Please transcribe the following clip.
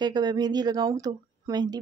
कि मैं मेहंदी लगाऊँ तो मेहंदी।